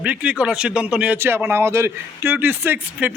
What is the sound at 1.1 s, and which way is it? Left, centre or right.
Speech, right.